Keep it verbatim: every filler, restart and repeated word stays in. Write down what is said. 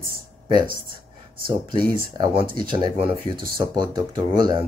Best. So please, I want each and every one of you to support Doctor Roland.